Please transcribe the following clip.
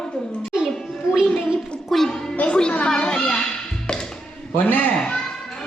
പുളി ഉണ്ടെങ്കിൽ പുളിപ്പാണ് വരിക. പൊന്നെ.